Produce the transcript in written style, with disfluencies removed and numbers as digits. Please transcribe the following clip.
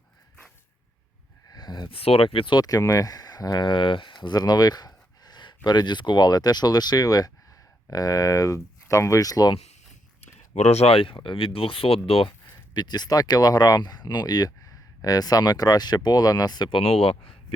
40% ми зернових передіскували. Те, що лишили, там вийшло врожай від 200 до 500 кг. Ну і саме краще поле нас сипануло.